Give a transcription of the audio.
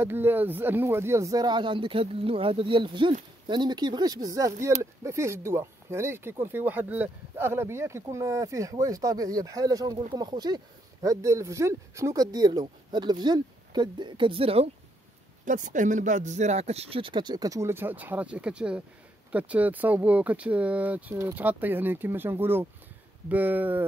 النوع ديال الزراعة، عندك هذا النوع هذا ديال الفجل، يعني ما كيبغيش بزاف ديال، ما فيهش الدواء، يعني كيكون فيه واحد الأغلبية كيكون فيه حوايج طبيعية. بحال اش غنقول لكم اخوتي، هاد الفجل شنو كدير له؟ هاد الفجل كتزرعو، كتسقيه، من بعد الزراعة كتشتت، كتولي تحرت، كتصاوبو، كتغطي يعني كما تنقولوا.